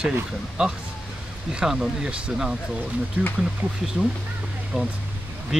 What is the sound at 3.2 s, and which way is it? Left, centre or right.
Speech, right.